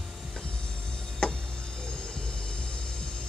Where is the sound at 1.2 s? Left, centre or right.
Centre.